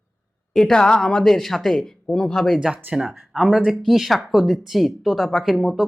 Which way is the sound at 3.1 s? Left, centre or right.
Centre.